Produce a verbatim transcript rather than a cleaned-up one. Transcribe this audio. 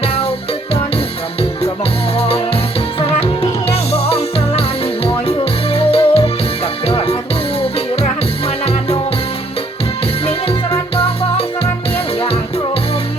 เราคือต้นกระมุงกระมองสลันเนียงบองสลันหมออยู่ กับยอดพระทูพี่รักมานานนม เนียงสลันบองบองสลันเนียงอย่างพรม